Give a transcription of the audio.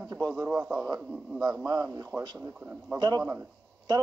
که باز در وقت نغمه می خواهش می‌کنن. ما گمان.